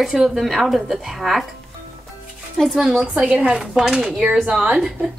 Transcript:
Two of them out of the pack. This one looks like it has bunny ears on.